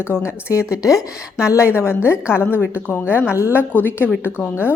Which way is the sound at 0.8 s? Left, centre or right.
Left.